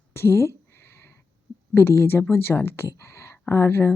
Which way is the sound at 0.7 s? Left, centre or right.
Left.